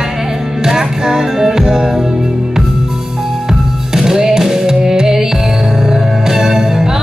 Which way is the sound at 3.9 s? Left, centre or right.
Centre.